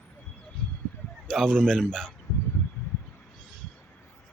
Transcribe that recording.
Yavrum benim be.